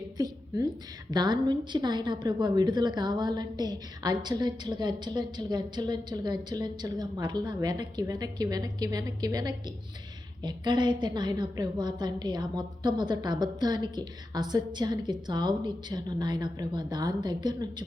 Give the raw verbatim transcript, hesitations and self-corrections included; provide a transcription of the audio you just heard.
శక్తి, దాని నుంచి నాయన ప్రభు విడుదల కావాలంటే అంచెలంచెలుగా అంచెలంచెలుగా అంచెలంచెలుగా అంచెలంచెలుగా మరలా వెనక్కి వెనక్కి వెనక్కి వెనక్కి వెనక్కి ఎక్కడైతే నాయన ప్రభు తండ్రి ఆ మొట్టమొదట అబద్ధానికి అసత్యానికి చావునిచ్చానో నాయన ప్రభు, దాని దగ్గర నుంచి.